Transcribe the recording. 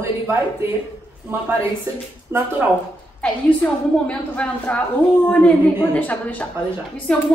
Ele vai ter uma aparência natural. É, isso em algum momento vai entrar. Ô, neném, vou deixar, vou deixar. Pode deixar. Isso em algum